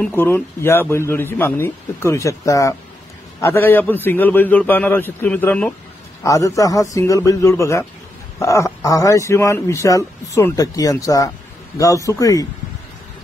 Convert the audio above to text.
करून या बैलजोडीची मागणी करू शकता. आता काही आपण सिंगल बैलजोड पाहणार आहोत शेतकरी मित्रांनो. आजचा हा सिंगल बैलजोड बघा, हा आहे श्रीमान विशाल सोनटक्के यांचा, गाव सुकळी.